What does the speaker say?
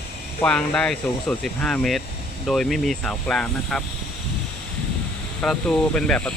กว้างได้สูงสุด 15 เมตร โดยไม่มีเสากลางนะครับ ประตูเป็นแบบประ